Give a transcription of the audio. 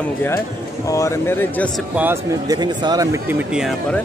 हो गया है। और मेरे जस्ट पास में देखेंगे सारा मिट्टी मिट्टी है यहाँ पर।